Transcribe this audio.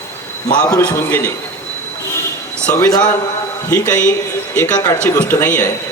महापुरुष होऊन गेले. संविधान ही काही एका काळची गोष्ट नाही आहे.